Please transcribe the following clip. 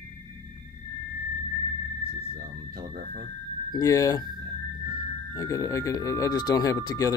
This is Telegraph Road? Yeah. I just don't have it together.